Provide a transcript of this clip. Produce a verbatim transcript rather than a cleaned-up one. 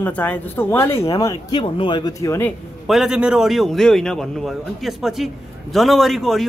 चाहे जस्तो उहाँले यहाँमा के भन्नुभएको थियो भने पहिला चाहिँ मेरो अडियो हुँदै होइन भन्नुभयो, अनि त्यसपछि जनवरीको अडियो।